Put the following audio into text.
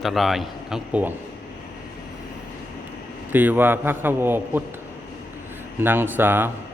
ตรายทั้งปวง Tivā bhagavo buddhaṃ sā.